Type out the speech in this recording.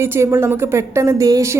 ചെയ്യുമ്പോൾ നമുക്ക് പെട്ടെന്ന് ദേഷ്യം.